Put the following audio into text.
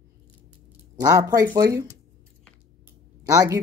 I pray for you. I give